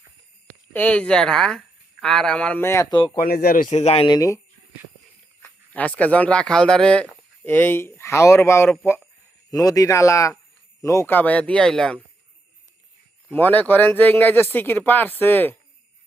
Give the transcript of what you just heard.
এই জ্যাঠা আর আমার মেয়ে তো কনে যে রয়েছে যায়নি। আজকে যখন রাখালদারে এই হাওর বাওর নদী নালা নৌকা বাইয়া দিয়ে আইলাম, মনে করেন যে ইংরেজি সিকির পারছে।